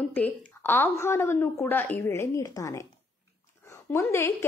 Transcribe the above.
ಆಹ್ವಾನವನ್ನು ಕೂಡ ಈ ವೇಳೆ ನೀಡ್ತಾನೆ. ಮುಂದೆ.